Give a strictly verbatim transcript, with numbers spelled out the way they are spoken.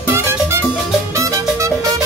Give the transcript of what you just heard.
(no speech)